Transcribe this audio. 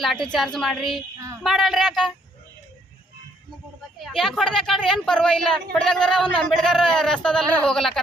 ಲಾಠಿ charge ಮಾಡ್ರಿ, ಮಾಡಲ್ರಿ. ಯಾಕೆ ಹೊಡೆದಾಕಲ್ರಿ? ಏನ್ ಪರ್ವಾಗಿಲ್ಲ, ಹೊಡೆದಾಗ್ರ ಒಂದು ಅಂಬೇಡ್ಕರ್ ರಸ್ತಾದಲ್ರ ಹೋಗ್ಲಕ್ಕ.